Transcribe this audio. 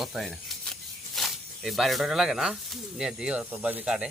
তাই না, এই বাইরে টাইরে লাগে না, নিয়ে দিয়ে তোর ভাবি কাটে।